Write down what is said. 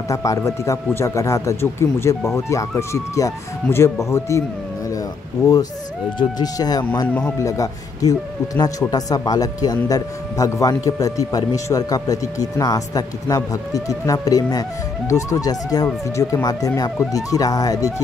माता पार्वती का पूजा कर रहा था, जो कि मुझे बहुत ही आकर्षित किया। मुझे बहुत ही वो जो दृश्य है मनमोहक लगा कि उतना छोटा सा बालक के अंदर भगवान के प्रति, परमेश्वर का प्रति कितना आस्था, कितना भक्ति, कितना प्रेम है। दोस्तों जैसे कि आप वीडियो के माध्यम में आपको दिख ही रहा है, देखिए।